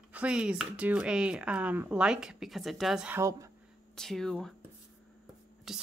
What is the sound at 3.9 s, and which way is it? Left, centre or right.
Speech, centre.